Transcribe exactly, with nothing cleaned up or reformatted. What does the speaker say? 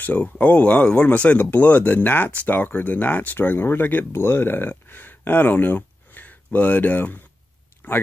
So, oh, what am I saying? The Blood, the Night Stalker, the Night Strangler. Where'd I get Blood at? I don't know. But, uh, like